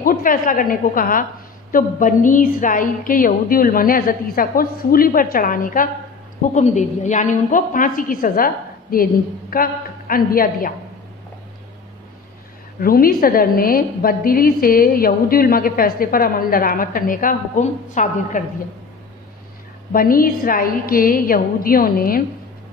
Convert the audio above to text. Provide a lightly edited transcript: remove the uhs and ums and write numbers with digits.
खुद फैसला करने को कहा तो बनी इसराइल के यहूदी उलमा ने हज़रत ईसा को सूली पर चढ़ाने का हुक्म दे दिया, यानी उनको फांसी की सज़ा देने का अंदिया दिया। रूमी सदर ने बददिली से यहूदी उलमा के फ़ैसले पर अमल दरामद करने का हुक्म सादिर कर दिया। बनी इसराइल के यहूदियों ने।